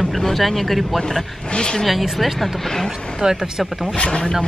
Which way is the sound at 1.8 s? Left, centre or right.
Centre.